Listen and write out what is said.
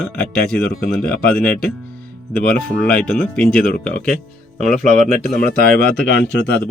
Attach ചെയ്ത് കൊടുക്കുന്നുണ്ട്. അപ്പോൾ അതിനായിട്ട് ഇതുപോലെ ഫുള്ളായിട്ടൊന്ന് പിൻ ചെയ്ത് കൊടുക്കുക. ഓക്കെ, നമ്മൾ ഫ്ലവർ നെറ്റ് നമ്മുടെ താഴ്ഭാഗത്ത് കാണിച്ചു കൊടുത്താൽ.